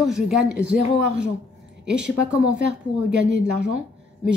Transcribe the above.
Je gagne zéro argent. Et je sais pas comment faire pour gagner de l'argent. Mais